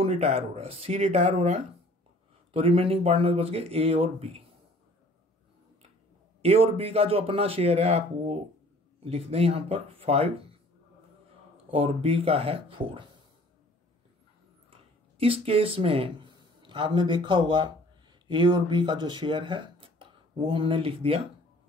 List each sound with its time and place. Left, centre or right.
0.0 s speech: right
6.4 s speech: right
11.7 s speech: right
15.1 s speech: right